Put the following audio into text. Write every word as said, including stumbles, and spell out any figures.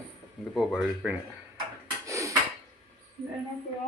Hindi po, baril.